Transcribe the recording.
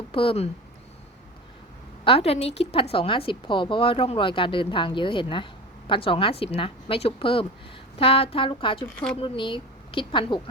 เพิ่ม อ๋อเดือนนี้คิด1,250พอ เพราะว่าร่องรอยการเดินทางเยอะเห็นนะ1,250นะ ไม่ชุบเพิ่ม ถ้าลูกค้าชุบเพิ่มรุ่นนี้คิด1,600